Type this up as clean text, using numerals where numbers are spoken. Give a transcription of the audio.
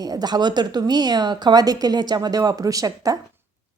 हवं तर तुम्ही खवा देखील ह्याच्यामध्ये वापरू शकता.